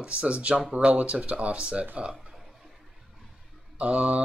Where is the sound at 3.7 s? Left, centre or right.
Right.